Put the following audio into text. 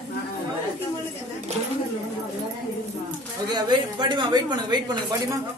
Okay, wait பாட்டிமா, wait பண்ணுங்க, wait பண்ணுங்க பாட்டிமா.